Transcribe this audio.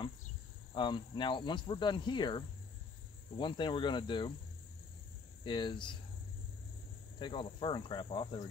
Now, once we're done here, the one thing we're going to do is take all the fur and crap off. There we